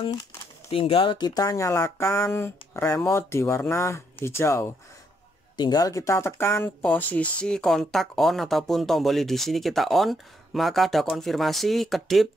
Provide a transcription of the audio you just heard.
Tinggal kita nyalakan remote di warna hijau. Tinggal kita tekan posisi kontak on ataupun tombol di sini kita on, maka ada konfirmasi kedip.